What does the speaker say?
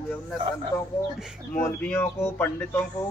हुए, उनने संतों को, मौलवियों को, पंडितों को।